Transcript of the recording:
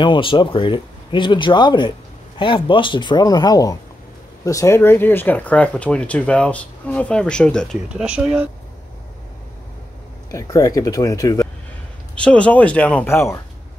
Now wants to upgrade it, and he's been driving it half busted for I don't know how long. This head right here's got a crack between the two valves. I don't know if I ever showed that to you. Did I show you that? Got a crack in between the two valves. So it was always down on power.